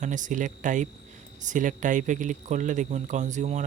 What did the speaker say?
এখানে সিলেক্ট টাইপে ক্লিক করলে দেখবেন কনজিউমার।